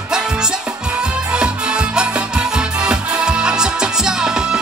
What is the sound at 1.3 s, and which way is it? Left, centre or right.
Music, centre.